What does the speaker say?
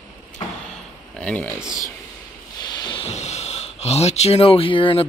Anyways, I'll let you know here in a